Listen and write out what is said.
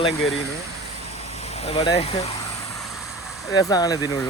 വെള്ളം കയറിന്. ഇവിടെ രസമാണ് ഇതിനുള്ള.